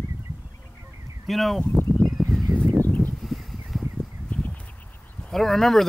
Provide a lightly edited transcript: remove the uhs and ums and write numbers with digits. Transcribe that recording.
You know, I don't remember